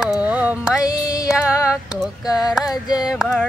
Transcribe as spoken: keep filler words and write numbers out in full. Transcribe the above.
मैया को करज।